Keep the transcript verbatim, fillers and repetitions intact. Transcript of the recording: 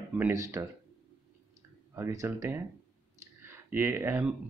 Minister. आगे चलते हैं। ये अहम।